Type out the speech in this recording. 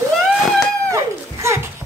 Yay!